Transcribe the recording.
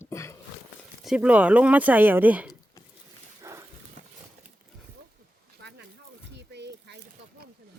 สิบล้อลงมาใส่เอาดิ ปานนั้นเฮาขี่ไปขายอยู่กับพ่อมใช่ไหม